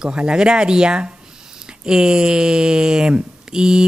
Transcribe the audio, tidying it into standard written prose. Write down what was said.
A la agraria. Y